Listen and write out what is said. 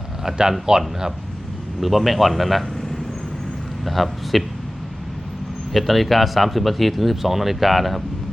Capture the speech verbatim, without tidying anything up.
อาจารย์อ่อนนะครับ หรือว่าแม่อ่อนนะนะ นะครับสิบเอ็ดนาฬิกาสามสิบนาทีถึง สิบสองนาฬิกานะครับ